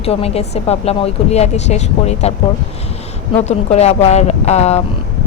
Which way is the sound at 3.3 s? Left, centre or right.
Left.